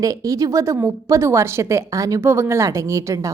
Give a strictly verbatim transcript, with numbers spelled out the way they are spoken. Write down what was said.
ഇരുപത് മുപ്പത് വർഷത്തെ അനുഭവങ്ങൾ അടങ്ങിയിട്ടുണ്ടാവും.